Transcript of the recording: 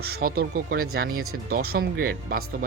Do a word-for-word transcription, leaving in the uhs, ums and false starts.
সতর্ক করে জানিয়েছে, দশম গ্রেড বাস্তবায়ন।